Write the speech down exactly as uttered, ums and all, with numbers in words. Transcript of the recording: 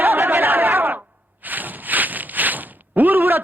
ஊர் ஊரா.